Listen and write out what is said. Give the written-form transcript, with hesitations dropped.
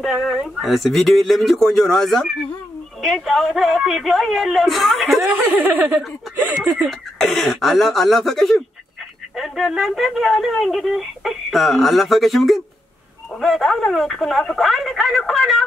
ደህና ነኝ። እሺ፣ ቪዲዮ የለም እንጂ ቆንጆ ነው። አዛም ግን ጨዋታ ቪዲዮ የለም። አልናፈቀሽም? እንደናንተ ቢሆንም እንግዲህ። አልናፈቀሽም ግን? በጣም ነው የምትናፍቀው። አንድ ቀን እኮ።